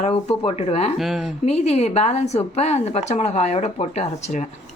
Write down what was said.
உப்பு போட்டுடுவேன். மீதி பேலன்ஸ் உப்பை அந்த பச்சை மிளகாயோட போட்டு அரைச்சிடுவேன்.